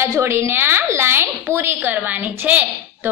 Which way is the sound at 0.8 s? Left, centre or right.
Right.